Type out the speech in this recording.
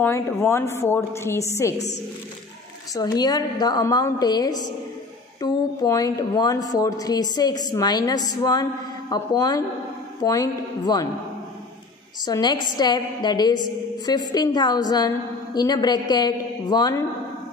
2.1436. So here the amount is 2.1436 minus 1 upon 0.1. So next step, that is 15,000 in a bracket 1.